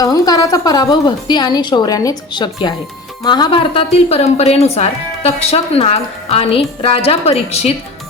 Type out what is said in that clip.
अहंकाराचा पराभव भक्ती आणि शौर्यानेच शक्य आहे. महाभारतातील परंपरेनुसार तक्षक नाग आणि राजा परीक्षित.